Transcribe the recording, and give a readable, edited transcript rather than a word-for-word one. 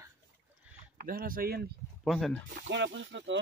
Déjalas ahí, Andy. Pónsela. ¿Cómo la puse flotador?